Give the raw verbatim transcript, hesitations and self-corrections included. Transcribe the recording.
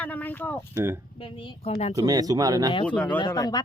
อนามัยก็ เออ แบบนี้ ความดัน คุณแม่สูงมากเลยนะ สูงอยู่แล้วต้องวัด